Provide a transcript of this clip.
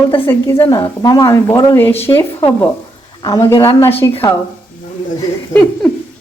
বলতেছে কি জানো, মামা আমি বড় হয়ে শেফ হব, আমাকে রান্না শিখাও।